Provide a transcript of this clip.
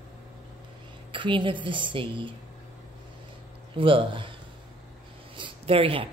Queen of the Sea, Willa. Very happy.